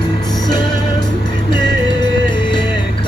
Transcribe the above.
Sen nereye?